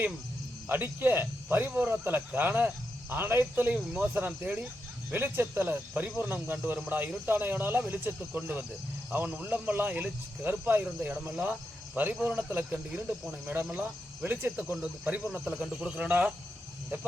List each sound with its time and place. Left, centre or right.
0.7 s speech: right
16.0 s speech: right